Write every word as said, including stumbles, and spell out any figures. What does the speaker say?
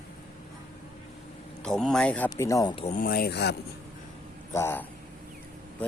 ถมไหมครับพี่น้องถมไหมครับ ก็